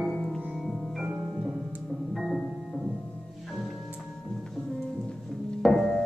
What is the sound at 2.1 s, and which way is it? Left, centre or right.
Music, centre.